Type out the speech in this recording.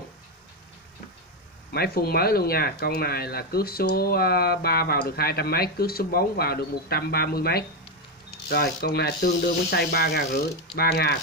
Máy phun mới luôn nha. Con này là cước số 3 vào được 200 m, cước số 4 vào được 130 m. Rồi con này tương đương với size 3.500, 3.000.